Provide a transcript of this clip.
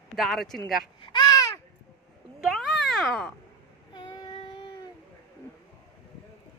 దార చిన్నగా దా.